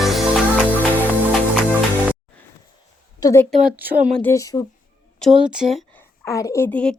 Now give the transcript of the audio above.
তো দেখতে পাচ্ছ আমাদের শ্যুট চলছে, আর এদিকে।